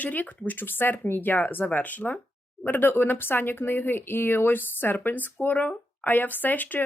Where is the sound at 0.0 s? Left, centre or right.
Left.